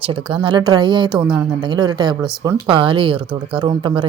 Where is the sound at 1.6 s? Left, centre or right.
Centre.